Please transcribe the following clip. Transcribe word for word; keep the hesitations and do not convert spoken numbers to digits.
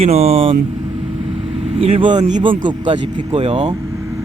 여기는 일 번, 이 번급까지 폈고요.